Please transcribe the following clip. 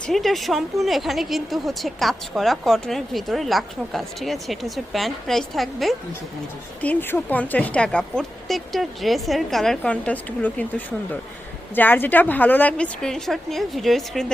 এটা সম্পূর্ণ এখানে কিন্তু হচ্ছে কাজ করা, কটনের ভিতরে লাখনো কাজ, ঠিক আছে? এটা হচ্ছে প্যান্ট, প্রাইস থাকবে 350 টাকা। প্রত্যেকটা ড্রেসের কালার কন্ট্রাস্টগুলো কিন্তু সুন্দর। যার যেটা ভালো লাগবে স্ক্রিনশট নিয়ে ভিডিও স্ক্রিন।